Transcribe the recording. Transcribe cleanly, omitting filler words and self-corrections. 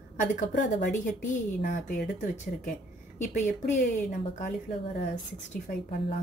அதுக்கப்புறம் அதை வடிகட்டி நான் இப்போ எடுத்து வச்சுருக்கேன். இப்போ எப்படி நம்ம காலிஃப்ளவரை 65 பண்ணலாம்.